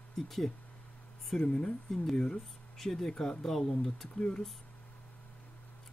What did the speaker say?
2 sürümünü indiriyoruz. JDK Download'a tıklıyoruz.